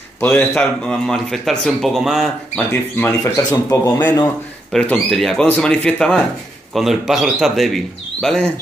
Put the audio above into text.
Puede estar, manifestarse un poco más, manifestarse un poco menos, pero es tontería. ¿Cuándo se manifiesta más? Cuando el pájaro está débil, ¿vale?